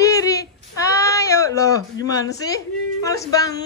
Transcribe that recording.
Diri. Ayo loh, gimana sih? Males banget.